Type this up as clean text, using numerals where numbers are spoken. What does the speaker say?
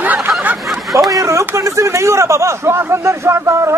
बाबा ये रोग करने से भी नहीं हो रहा बाबा। श्वास अंदर श्वास बाहर।